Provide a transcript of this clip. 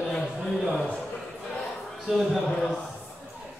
Here we go. Chili Peppers.